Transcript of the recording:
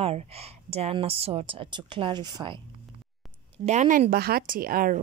Diana sought to clarify. Diana and Bahati are